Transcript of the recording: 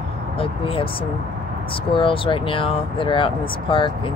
Like we have some squirrels right now that are out in this park, and